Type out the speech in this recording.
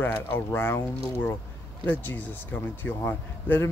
At around the world. Let Jesus come into your heart. Let him.